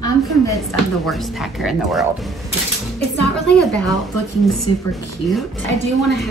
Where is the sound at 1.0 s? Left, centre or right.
Centre.